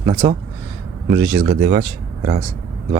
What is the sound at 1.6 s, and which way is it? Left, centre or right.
Speech, right.